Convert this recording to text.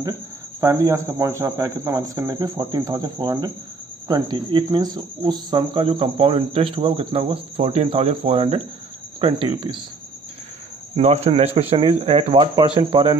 Finally यहाँ से compound interest आपका कितना माइनस करने पे 14,420। It means उस सम का जो कंपाउंड इंटरेस्ट हुआ वो कितना हुआ, 14,420 rupees. Now next question is at what percent per